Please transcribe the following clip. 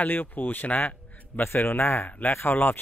ลิเวอร์พูลชนะบาร์เซโลนาและเข้ารอบ